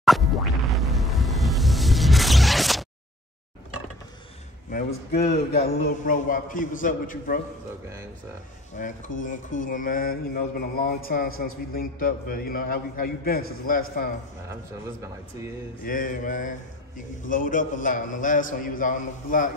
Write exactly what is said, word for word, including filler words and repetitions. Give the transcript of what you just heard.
Man, what's good? We got a little bro Y P. What's up with you, bro? What's up, gang? What's up? Man, coolin', coolin', man. You know, it's been a long time since we linked up, but you know, how we how you been since the last time? Man, I'm chilling. It's been like two years. Yeah, man. You blowed up a lot. On the last one, you was out on the block.